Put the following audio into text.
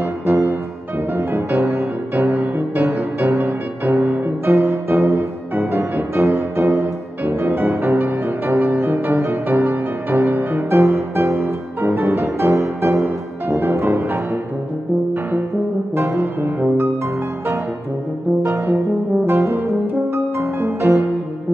(no speech)